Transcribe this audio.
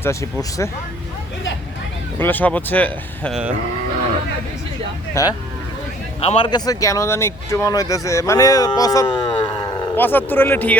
85 পড়ছে। এগুলো সব হচ্ছে। হ্যাঁ, আমার কাছে কেন জানি একটু মনে হইতেছে মানে 75 হলে ঠিক।